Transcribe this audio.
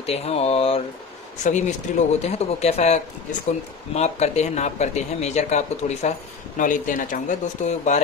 हैं और सभी मिस्त्री लोग होते हैं, तो वो कैसा इसको माप करते हैं, नाप करते हैं। मेजर का आपको थोड़ी सा नॉलेज देना चाहूँगा दोस्तों। 12।